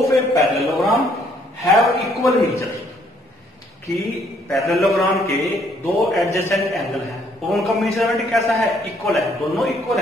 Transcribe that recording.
A parallelogram have equal measure, कि parallelogram के दो एडजेसेंट एंगल हैं और उनका मेजरमेंट कैसा है, इक्वल है, दोनों इक्वल।